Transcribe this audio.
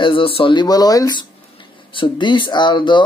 As a soluble oils. So these are the